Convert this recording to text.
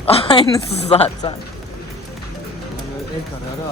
Aynısı zaten. Yani el kararı.